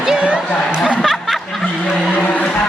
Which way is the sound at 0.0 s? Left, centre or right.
Centre.